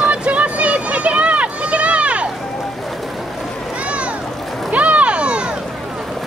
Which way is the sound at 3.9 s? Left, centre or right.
Right.